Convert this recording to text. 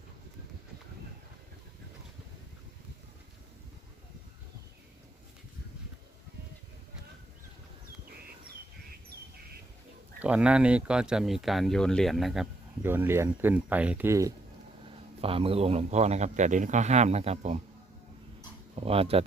ก่อนหน้านี้ก็จะมีการโยนเหรียญนะครับ โยนเหรียญขึ้นไปที่ ฝ่ามือองค์หลวงพ่อนะครับ แต่เดี๋ยวนี้เขาห้ามนะครับผม เพราะว่าจะ